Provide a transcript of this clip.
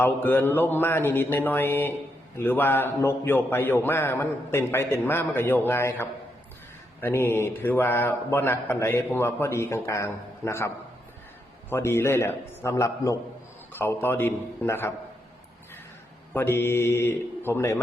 บาเกินลมมานิดๆหน่อยๆหรือว่านกโยกไปโยกมามันเต้นไปเต้นมามันก็โยกง่ายครับ อันนี้ถือว่าบ่หนักปานใดผมว่าพอดีกลางๆนะครับ พอดีเลยแหละสำหรับนกเขาต่อดินนะครับ พอดีผมได้